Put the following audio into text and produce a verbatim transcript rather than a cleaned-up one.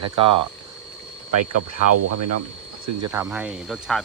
แล้วก็ ใบกะเพราครับพี่น้องซึ่งจะทำให้รสชาติ